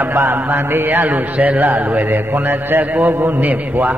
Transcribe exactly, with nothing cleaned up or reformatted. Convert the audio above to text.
ပတန်နေရလို့ဆယ်လလွယ်တယ်ခုနှစ်ဆယ့်ကိုးခုနှစ်ဖွာ။